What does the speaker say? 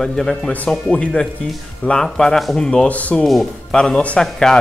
Já vai começar uma corrida aqui lá para a nossa casa.